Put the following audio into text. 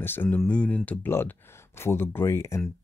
And the moon into blood before the great and